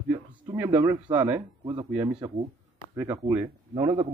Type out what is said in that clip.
Tusitumie muda mrefu sana kuweza kuihamisha kupeleka kule, na unaweza.